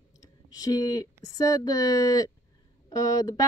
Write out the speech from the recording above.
She said that the